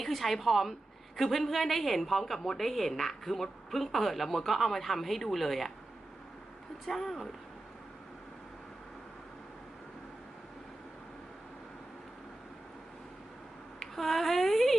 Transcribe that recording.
คือใช้พร้อม คือเพื่อนๆได้เห็นพร้อมกับมดได้เห็นน่ะ คือมดเพิ่งเปิดแล้วมดก็เอามาทำให้ดูเลยอะ พระเจ้า เฮ้ย